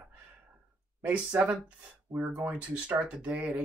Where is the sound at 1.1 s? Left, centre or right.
Centre.